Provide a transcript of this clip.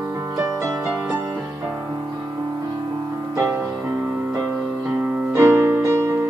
(no speech)